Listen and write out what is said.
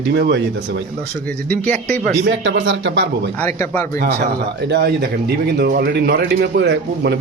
ডিমে বয়ে যেতেছে ভাই। দর্শক, এই যে ডিম কি একটাই পারছে? ডিমে একটা পারছে, আরেকটা পারবো ভাই। আরেকটা পারবে ইনশাআল্লাহ। হ্যাঁ, এটা এই যে দেখেন ডিমে কিন্তু অলরেডি নরে ডিমে মানে।